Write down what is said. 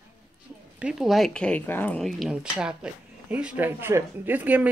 People like cake. I don't eat no chocolate. He's straight tripping. Just give me.